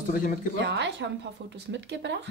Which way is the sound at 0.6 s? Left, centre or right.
Right.